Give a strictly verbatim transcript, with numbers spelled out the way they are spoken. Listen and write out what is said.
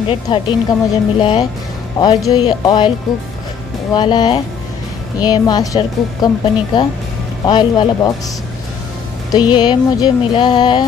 Thirteen का मुझे मिला है। और जो ये ऑयल कुक वाला है, ये master cook company का ऑयल वाला बॉक्स, तो ये मुझे मिला है।